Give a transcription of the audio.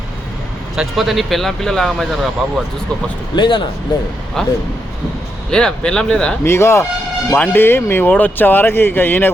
చచ్చిపోతే నీ పెళ్ళాం పిల్లలు ఆగమవుతారు రా బాబు, అది చూసుకో ఫస్ట్. లేదన్నా, లేదు. ఆ? లేదు. లేదా పెళ్ళాం లేదా? మీగో బండి మీ ఓడొచ్చే వరకు ఇక ఈయన.